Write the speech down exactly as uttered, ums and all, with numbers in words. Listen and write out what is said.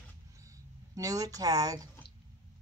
New tag.